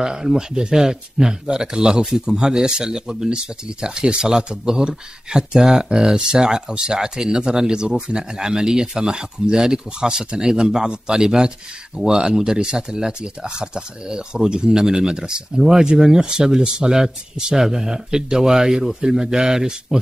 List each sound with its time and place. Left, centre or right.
0.0 s speech: centre